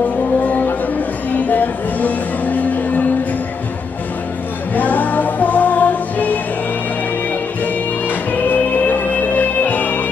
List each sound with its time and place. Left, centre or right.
0.4 s a sound: left
1.5 s music: left
4.7 s music: left
7.6 s music: left